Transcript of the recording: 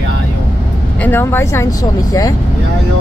Ja, joh. En dan wij zijn het zonnetje, hè? Ja, joh.